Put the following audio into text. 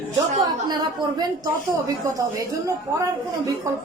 যত আপনারা পড়বেন তত অভিজ্ঞতা হবে, এজন্য পড়ার কোনো বিকল্প।